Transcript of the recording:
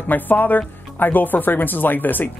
My father, I go for fragrances like this.